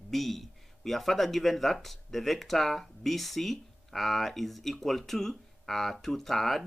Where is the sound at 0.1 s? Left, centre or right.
Centre.